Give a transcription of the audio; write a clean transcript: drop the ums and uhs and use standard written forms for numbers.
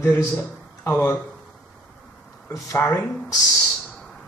There is our pharynx.